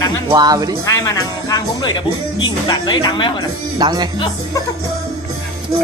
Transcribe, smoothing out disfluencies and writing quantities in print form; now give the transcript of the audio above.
ว่าไปดิ ให้มานั่งข้างผมเลยแต่ผมยิงตัดเลยดังไหมวะน่ะ ดังไง